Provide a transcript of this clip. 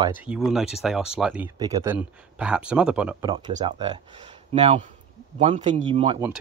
You will notice they are slightly bigger than perhaps some other binoculars out there. Now, one thing you might want to